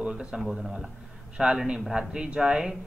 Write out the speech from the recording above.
बोलते हैं संबोधन वाला। शालिनी भ्रातृ जाए।